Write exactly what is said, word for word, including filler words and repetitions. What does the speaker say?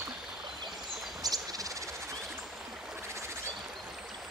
(no speech)